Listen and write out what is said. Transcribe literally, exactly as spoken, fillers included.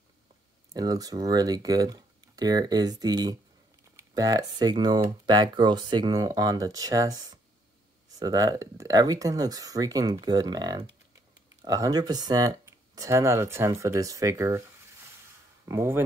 It looks really good. There is the bat signal, Batgirl signal on the chest. So that everything looks freaking good, man. a hundred percent, ten out of ten for this figure. Moving.